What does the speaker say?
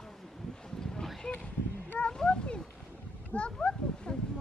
Работает? Работает?